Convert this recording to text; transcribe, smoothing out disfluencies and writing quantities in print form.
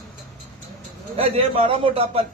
ایہہ جے ماڑا موٹا۔